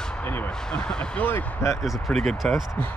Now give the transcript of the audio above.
Anyway, I feel like that is a pretty good test.